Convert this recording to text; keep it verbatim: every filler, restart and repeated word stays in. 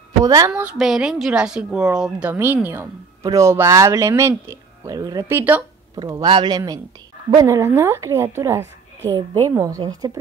Podamos ver en Jurassic World Dominion. Probablemente. Vuelvo y repito, probablemente. Bueno, las nuevas criaturas que vemos en este